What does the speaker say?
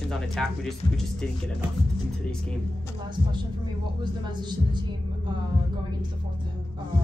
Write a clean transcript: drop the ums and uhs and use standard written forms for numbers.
On attack, we just didn't get enough in today's game. Last question for me, what was the message to the team going into the fourth?